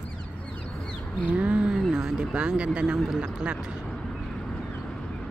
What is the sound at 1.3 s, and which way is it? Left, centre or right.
Speech, centre.